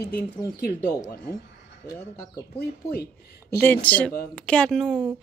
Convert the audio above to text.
Dintr-un kil două, nu? Dacă pui, pui. Deci chiar nu.